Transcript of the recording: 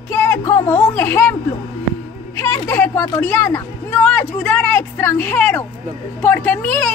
Quede como un ejemplo. Gente ecuatoriana, no ayudar a extranjeros, porque miren.